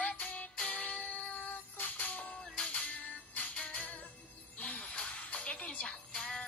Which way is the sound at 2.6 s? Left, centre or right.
Left.